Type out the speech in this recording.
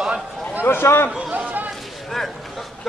Go, Sean.